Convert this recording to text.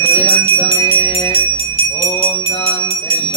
ॐ शान्तिः।